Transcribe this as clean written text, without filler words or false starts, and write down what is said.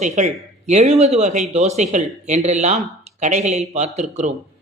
70 வகை தோசைகள் என்றெல்லாம் கடைகளில் பார்த்திருக்கிறோம்.